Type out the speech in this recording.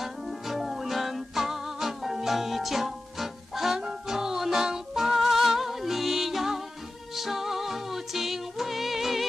恨不能把你叫，恨不能把你要，受尽委。